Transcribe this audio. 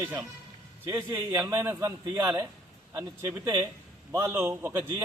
చేసి N-1 తీయాలి అని చెబితే వాళ్ళు ఒక.